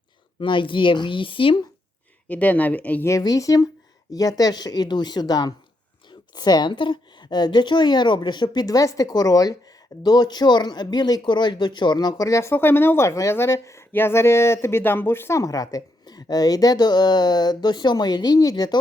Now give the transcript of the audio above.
на Е8. Іде на Е8. Я теж іду сюди в центр. Для чого я роблю? Щоб підвести король білий король до чорного короля. Слухай мене уважно, я зараз тобі дам, будеш сам грати. Йде до сьомої лінії для того,